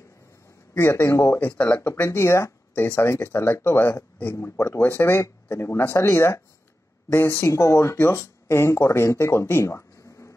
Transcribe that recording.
Yo ya tengo esta lacto prendida. Ustedes saben que esta lacto va en el puerto USB, tener una salida de 5 voltios en corriente continua.